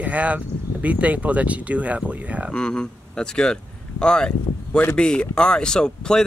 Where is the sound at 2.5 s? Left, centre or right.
Centre.